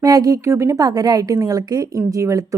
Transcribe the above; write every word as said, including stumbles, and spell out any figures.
Maggi ക്യൂബിന് പകരമായിട്ട് നിങ്ങൾക്ക് ഇഞ്ചി വെളുത്തുള്ളി.